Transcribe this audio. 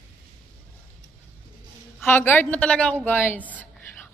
Haggard na talaga ako, guys.